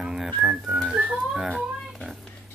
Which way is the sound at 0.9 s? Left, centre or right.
Right.